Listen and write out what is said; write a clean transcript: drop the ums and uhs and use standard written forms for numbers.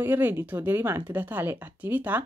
Il reddito derivante da tale attività.